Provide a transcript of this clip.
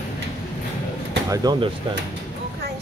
I don't understand.